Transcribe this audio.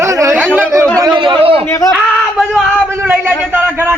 આ બધું લઈ લેજે તારા ઘરા.